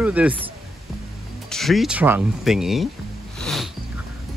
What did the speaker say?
This tree trunk thingy.